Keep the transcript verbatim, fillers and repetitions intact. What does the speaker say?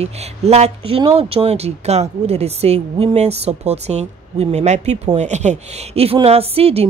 Like you no join the gang wey dem dey say women supporting women. My people, eh, if una see the.